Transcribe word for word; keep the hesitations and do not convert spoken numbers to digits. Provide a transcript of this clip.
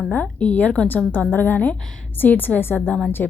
ఈ ఇయర్ కొంచెం తొందరగానే సీడ్స్ వేసేద్దామని చెప్పి.